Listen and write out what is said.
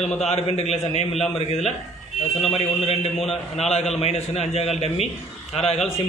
மொத்தம் 6 பின் இருக்குல்ல sir, name இல்லாமல் இருக்குது. இதில் அது சொன்ன மாதிரி 1 2 3 4 கால் -1, 5 கால் டம்மி, 6 கால் சிம்.